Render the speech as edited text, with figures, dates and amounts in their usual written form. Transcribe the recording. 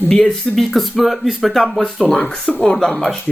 DHCP kısmı nispeten basit olan kısım, oradan başlayalım.